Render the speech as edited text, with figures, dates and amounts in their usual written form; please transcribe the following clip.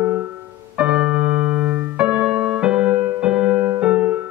(no speech)